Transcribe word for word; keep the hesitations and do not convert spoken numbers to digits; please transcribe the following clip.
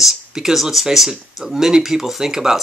Because let's face it, many people think about